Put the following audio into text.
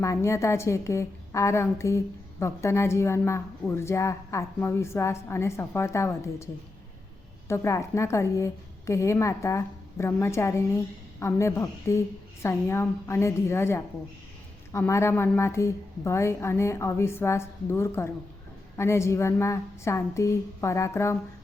માન્યતા છે કે આ રંગથી ભક્તના જીવનમાં ઉર્જા, આત્મવિશ્વાસ અને સફળતા વધે છે. તો પ્રાર્થના કરીએ કે હે માતા બ્રહ્મચારિણી, અમને ભક્તિ, સંયમ અને ધીરજ આપો. અમારા મનમાંથી ભય અને અવિશ્વાસ દૂર કરો અને જીવનમાં શાંતિ, પરાક્રમ.